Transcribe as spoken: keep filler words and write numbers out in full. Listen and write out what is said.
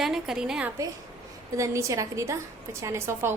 કરીને આપે બધા નીચે રાખી દીધા. પછી આને સોફા.